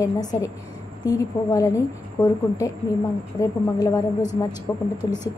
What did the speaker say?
అయినా సరే తీరిపోవాలని కోరుకుంటే రేపు మంగళవారం రోజు మర్చిపోకుండా తులసి.